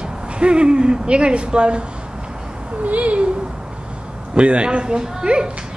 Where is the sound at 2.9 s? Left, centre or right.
Right.